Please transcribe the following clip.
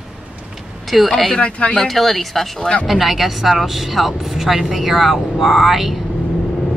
To a motility specialist. And I guess that'll help try to figure out why.